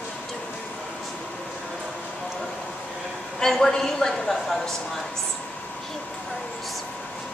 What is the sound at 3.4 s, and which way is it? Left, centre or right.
A woman's voice, centre.